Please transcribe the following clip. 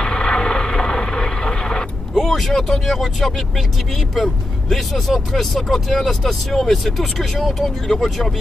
Oh, j'ai entendu un Roger Bip Multi Bip, les 73 51 à la station, mais c'est tout ce que j'ai entendu, le Roger Bip.